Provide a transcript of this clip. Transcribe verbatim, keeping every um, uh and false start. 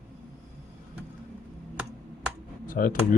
자, 일단.